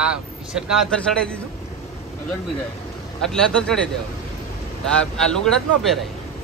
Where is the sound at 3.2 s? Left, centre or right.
Centre.